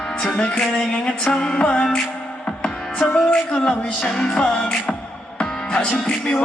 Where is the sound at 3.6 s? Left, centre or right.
Centre.